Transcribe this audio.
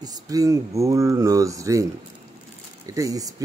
Spring bull nose ring. এটা।